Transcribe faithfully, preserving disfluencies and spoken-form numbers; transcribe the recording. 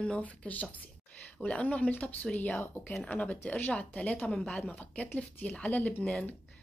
منه فك الجفصي. ولأنه عملتها بسوريا وكان أنا بدي ارجع الثلاثة من بعد ما فكيت الفتيل على لبنان.